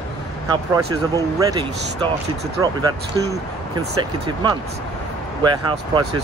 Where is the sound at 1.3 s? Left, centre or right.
Centre.